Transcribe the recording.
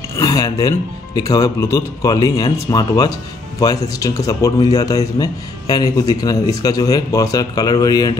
And then लिखा हुआ है Bluetooth calling and smart watch, voice assistant का सपोर्ट मिल जाता है इसमें। एंड ये कुछ दिखना, इसका जो है बहुत सारा कलर वेरिएंट।